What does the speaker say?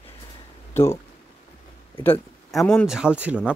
তো এটা এমন ঝাল ছিল না।